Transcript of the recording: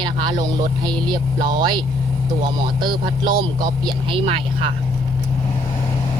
นะคะ ลงรถให้เรียบร้อย ตัวมอเตอร์พัดลมก็เปลี่ยนให้ใหม่ค่ะ